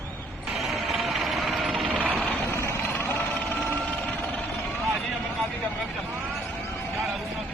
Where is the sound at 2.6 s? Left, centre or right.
Left.